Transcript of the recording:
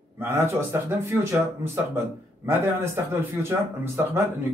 معناته استخدم future، المستقبل. ماذا يعني استخدم ال future، المستقبل؟ انه.